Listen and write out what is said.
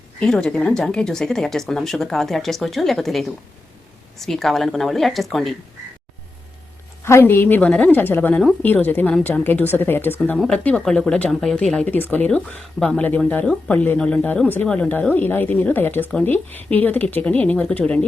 ఈ రోజు అయితే మనం జామకాయ జ్యూస్ అయితే తయారు చేసుకుందాం. షుగర్ కావాలంటే యాడ్ చేసుకోవచ్చు, లేకపోతే లేదు. స్వీట్ కావాలనుకున్న వాళ్ళు యాడ్ చేసుకోండి. హాయ్ అండి, మీరు బాగున్నారా? నేను చాలా చాలా బాగున్నాను. ఈ రోజు అయితే మనం జామకాయ జ్యూస్ అయితే తయారు చేసుకుందాము. ప్రతి ఒక్కళ్ళు కూడా జామకాయ అయితే ఇలా అయితే తీసుకోలేరు. బామ్మలది ఉంటారు, పళ్ళు లేని వాళ్ళు ఉంటారు, ముసలి వాళ్ళు ఉంటారు. ఇలా అయితే మీరు తయారు చేసుకోండి. వీడియో అయితే కిప్ చేయకండి, ఎండింగ్ వరకు చూడండి.